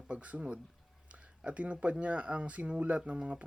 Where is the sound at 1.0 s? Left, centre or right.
Right.